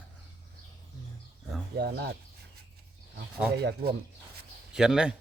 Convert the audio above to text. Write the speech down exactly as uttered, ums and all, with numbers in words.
เอา ยานาคเอาผู้ใดอยากร่วม เขียนเลย